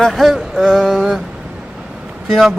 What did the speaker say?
I have peanut.